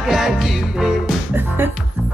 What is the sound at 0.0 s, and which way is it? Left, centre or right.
Music, centre.